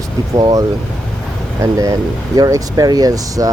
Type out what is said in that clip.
Beautiful, and then your experience.